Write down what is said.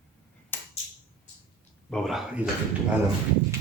Dobra, idę tym tunelem.